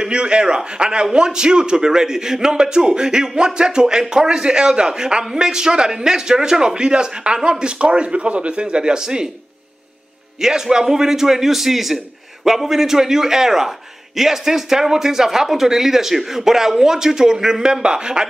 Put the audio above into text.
New era, and I want you to be ready. Number two, he wanted to encourage the elders and make sure that the next generation of leaders are not discouraged because of the things that they are seeing. Yes, we are moving into a new season. We are moving into a new era. Yes, terrible things have happened to the leadership, but I want you to remember, I